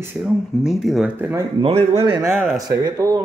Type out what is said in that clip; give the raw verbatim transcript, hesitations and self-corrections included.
Hicieron nítido. Este no, hay- no le duele nada, se ve todo.